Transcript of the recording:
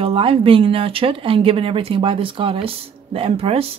Life, being nurtured and given everything by this goddess, the Empress.